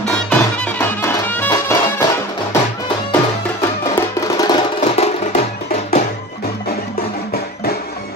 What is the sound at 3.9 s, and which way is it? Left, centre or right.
Music, centre.